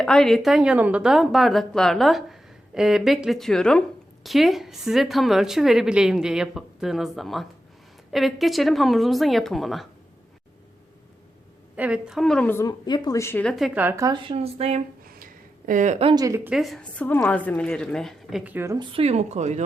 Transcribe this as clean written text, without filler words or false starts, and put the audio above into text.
Ayrıyeten yanımda da bardaklarla bekletiyorum ki size tam ölçü verebileyim diye yaptığınız zaman. Evet, geçelim hamurumuzun yapımına. Evet, hamurumuzun yapılışıyla tekrar karşınızdayım. Öncelikle sıvı malzemelerimi ekliyorum. Suyumu koydum.